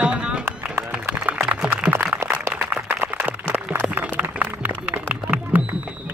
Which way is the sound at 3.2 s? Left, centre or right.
Right.